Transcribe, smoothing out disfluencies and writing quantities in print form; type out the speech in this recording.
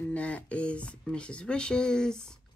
And that is Mrs. Wishes.